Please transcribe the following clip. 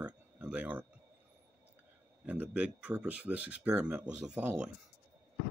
And they aren't. And the big purpose for this experiment was the following.